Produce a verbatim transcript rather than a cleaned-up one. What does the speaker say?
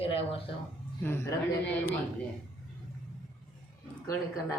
કરાવો છો. હમ. રબ્યા કર્મ કણે કના.